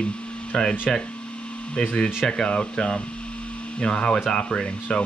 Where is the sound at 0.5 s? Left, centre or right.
Left.